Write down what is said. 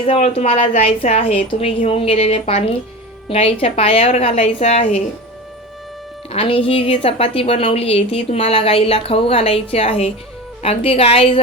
जवळ तुम्हाला जायचं आहे. तुम्ही घेऊन गेलेले पाणी गाईच्या पायावर घालायचं आहे आणि ही जी चपाती बनवली आहे ती तुम्हाला गाईला खाऊ घालायची आहे. अगदी गाय.